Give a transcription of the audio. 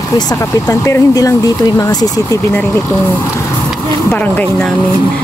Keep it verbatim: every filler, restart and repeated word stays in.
Request sa kapitan. Pero hindi lang dito yung mga C C T V na rin itong barangay namin.